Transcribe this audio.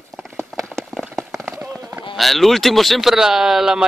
L'ultimo sempre la.